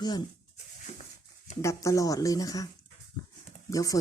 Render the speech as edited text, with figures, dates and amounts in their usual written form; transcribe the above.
พื่อน ดับตลอดเลยนะคะ เดี๋ยวฝน